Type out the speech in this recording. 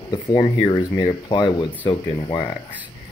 The form here is made of plywood soaked in wax.